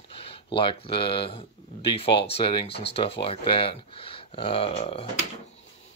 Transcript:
like the default settings and stuff like that.